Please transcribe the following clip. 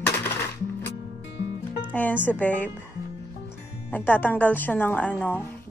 Ayan si babe. Nagtatanggal siya ng ano,